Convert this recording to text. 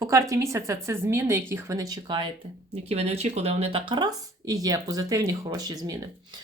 По карті місяця це зміни, яких ви не чекаєте, які ви не очікували, вони так раз і є позитивні, хороші зміни.